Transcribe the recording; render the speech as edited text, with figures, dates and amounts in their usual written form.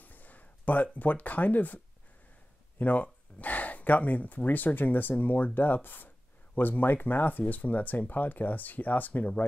But what kind of, got me researching this in more depth was Mike Matthews from that same podcast. He asked me to